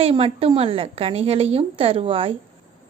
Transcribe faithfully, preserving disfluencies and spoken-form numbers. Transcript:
மட்டுமல்ல, கனிகளையும் தருவாய்.